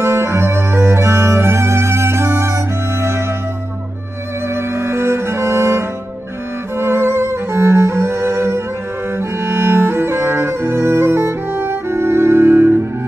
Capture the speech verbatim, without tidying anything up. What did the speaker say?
(no speech)